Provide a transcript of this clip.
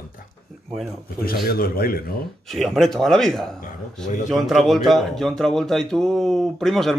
Bueno, pues tú sabías lo del baile, ¿no? Sí, hombre, toda la vida. Claro, tú sí, John Travolta y tú, primos hermanos.